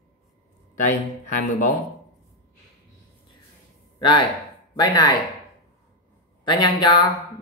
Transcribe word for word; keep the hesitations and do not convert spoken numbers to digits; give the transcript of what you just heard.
Trên hai mươi bốn. Rồi, bên này ta nhân cho.